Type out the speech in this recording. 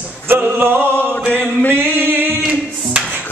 The Lord in me.